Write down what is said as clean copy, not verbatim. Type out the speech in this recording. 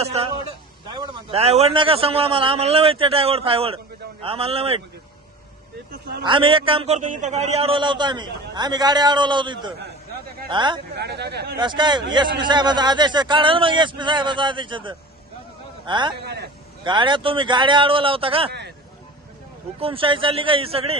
रस्ता डायव्हर्ट नका सांगू आम्हाला. आम्हाला नाही माहित ते डायव्हर्ट फायवर्ड, आम्हाला नाही माहित. आम्ही एक काम करतो, इथं गाडी आडवा लावतो आम्ही. आम्ही गाडी आडवा लावतो इथं. हा, कस काय? SP साहेबाचा आदेश आहे, काढा ना मग SP साहेबाचा आदेश आहे तर. हा, गाड्या तुम्ही गाड्या आडवा लावता का? हुकुमशाही चालली का ही सगळी?